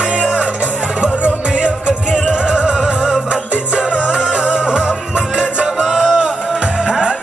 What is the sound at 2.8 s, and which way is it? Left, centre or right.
Music, centre.